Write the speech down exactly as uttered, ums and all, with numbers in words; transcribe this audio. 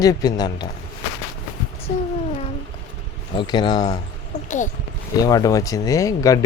చెప్పిందంట. ఓకేనా? ఓకే. ఏం అడ్డం వచ్చింది? గడ్డి.